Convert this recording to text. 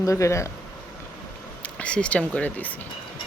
সুন্দর করে সিস্টেম করে দিছি।